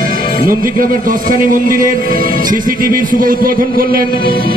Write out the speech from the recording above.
নন্দীগ্রামের দশখানি মন্দিরের সিসিটিভির শুভ উদ্বোধন করলেন।